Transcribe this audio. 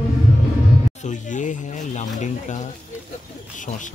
तो ये है लामडिंग का श्मशान।